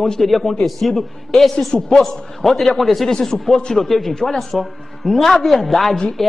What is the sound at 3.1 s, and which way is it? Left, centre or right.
A man's voice, centre.